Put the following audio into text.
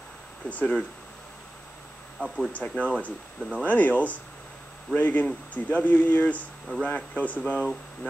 considered upward technology. The millennials, Reagan, GW years, Iraq, Kosovo,